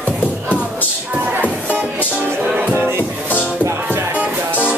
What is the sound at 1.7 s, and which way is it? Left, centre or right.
Music, right.